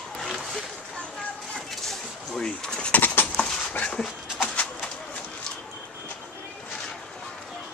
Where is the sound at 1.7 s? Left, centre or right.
Centre.